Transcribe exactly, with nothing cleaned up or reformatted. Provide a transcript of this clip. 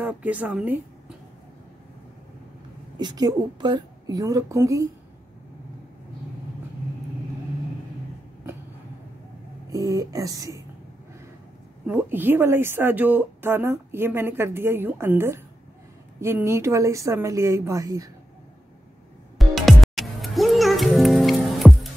आपके सामने। इसके ऊपर यूं रखूंगी, ये ऐसे। वो ये वाला हिस्सा जो था ना, ये मैंने कर दिया यूं अंदर, ये नीट वाला हिस्सा मैं ले आई बाहर।